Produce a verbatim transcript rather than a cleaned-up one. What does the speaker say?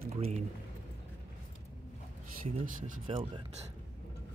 Green. See, this is velvet.